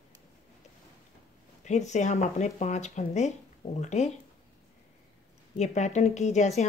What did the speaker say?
फिर से हम अपने 5 फंदे उल्टे। ये पैटर्न की जैसे।